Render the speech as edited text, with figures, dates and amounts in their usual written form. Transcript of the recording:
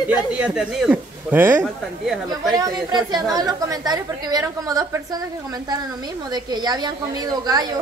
10 días de nido, porque faltan 10 a los 20, Yo por eso me impresionó los comentarios, porque hubieron como dos personas que comentaron lo mismo, de que ya habían comido gallos.